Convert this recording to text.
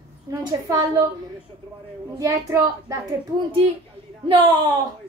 Non c'è fallo. Indietro da 3 punti. No!